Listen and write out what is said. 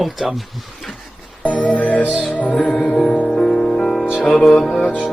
짬. 내 손을 잡아주.